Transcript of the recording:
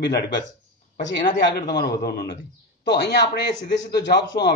બિલાડી, બસ. પછી એનાથી આગળ તમારે વધવાનું નથી. તો અહીંયા આપણે સીધે સીધો જવાબ શું આવે?